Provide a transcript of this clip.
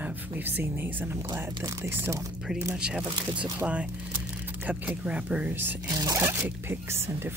We've seen these, and I'm glad that they still pretty much have a good supply. Cupcake wrappers and cupcake picks and different.